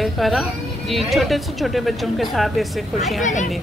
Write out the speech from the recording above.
फरा जी, छोटे से छोटे बच्चों के साथ ऐसे खुशियाँ करनी।